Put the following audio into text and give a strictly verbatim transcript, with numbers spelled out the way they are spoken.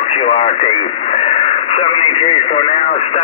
Q R T. seventy-three for now.